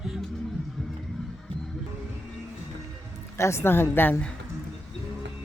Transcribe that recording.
Taas ng hagdan.